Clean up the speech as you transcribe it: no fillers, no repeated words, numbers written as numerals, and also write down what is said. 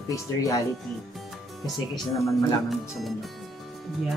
Face the reality. Kasi kaysa naman malaman mo sa bandang huli. Yeah.